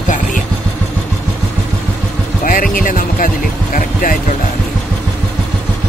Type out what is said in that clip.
അറിയാം. വയറിങ്ങിന്റെ നമുക്കതിൽ കറക്റ്റായിട്ടുള്ള അറിയാം.